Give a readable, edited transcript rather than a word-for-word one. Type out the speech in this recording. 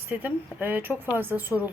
İstedim. Çok fazla soruldu.